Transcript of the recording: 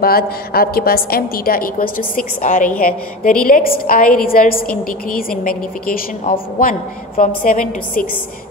बाद आपके पास m theta equals to 6 आ रही है। The relaxed eye results in decrease in magnification of 1 from 7 to 6।